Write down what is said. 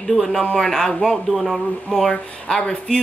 Do it no more, and I won't do it no more. I refuse.